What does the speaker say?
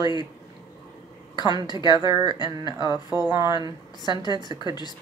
Come together in a full-on sentence. It could just